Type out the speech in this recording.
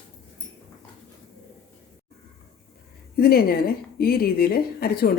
ഇതിനെ ഞാൻ ഈ രീതിയിൽ അരച്ചുകൊണ്ട്.